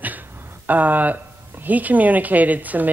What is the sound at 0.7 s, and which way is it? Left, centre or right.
Speech, right.